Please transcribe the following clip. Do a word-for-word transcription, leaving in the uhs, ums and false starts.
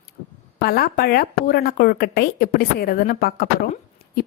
பலாப்பழ பூரண கொழுக்கட்டை எப்படி செய்கிறதுன்னு பார்க்க போகிறோம்.